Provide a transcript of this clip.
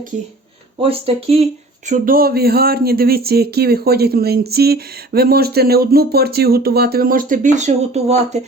Ось такі чудові, гарні, дивіться, які виходять млинці. Ви можете не одну порцію готувати, ви можете більше готувати.